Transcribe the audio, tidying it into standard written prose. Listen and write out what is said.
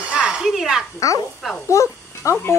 ค่ะ ที่นี่ล่ะ เอ้า กู เอ้า กู